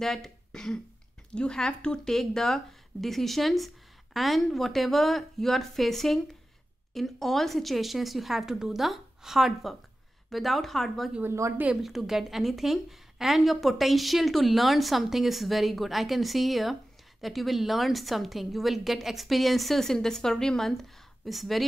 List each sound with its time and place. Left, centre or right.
0.0 s a woman's voice: centre
11.8 s a woman's voice: centre
21.3 s a woman's voice: centre